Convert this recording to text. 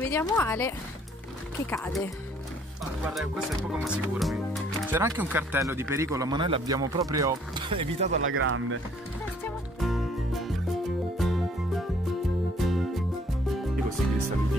Vediamo Ale che cade. Ma guarda, questo è poco ma sicuro. C'era anche un cartello di pericolo, ma noi l'abbiamo proprio evitato alla grande. Così cristalli.